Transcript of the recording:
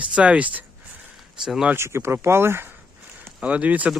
Місцевість. Сигнальчики пропали. Але дивіться,